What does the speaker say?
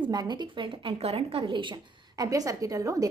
Magnetic field and current का relation ampere circuital law.